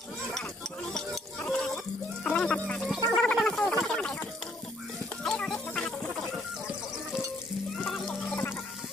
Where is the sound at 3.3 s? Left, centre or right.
Centre.